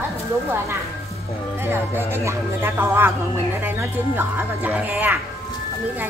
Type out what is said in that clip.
Đúng rồi nè. Cái nhạc người ta to, còn mình ở đây nói tiếng nhỏ con chả nghe. Không biết nghe.